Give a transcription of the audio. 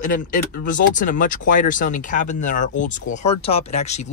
And it results in a much quieter sounding cabin than our old school hardtop. It actually